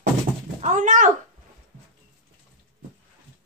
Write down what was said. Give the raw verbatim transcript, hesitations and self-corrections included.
Oh no!